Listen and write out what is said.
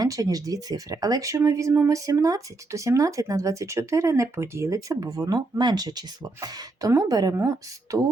Менше, ніж дві цифри. Але якщо ми візьмемо 17, то 17 на 24 не поділиться, бо воно менше число. Тому беремо 100.